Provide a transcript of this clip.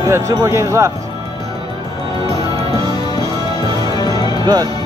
We got 2 more games left. Good.